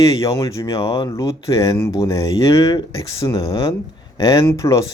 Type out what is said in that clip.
0을 주면 루트 n분의 1 x는 n 플러스.